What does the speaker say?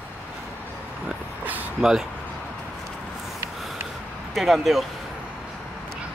Vale. Qué canteo.